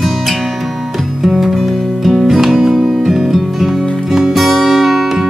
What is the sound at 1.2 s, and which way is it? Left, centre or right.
Music, centre.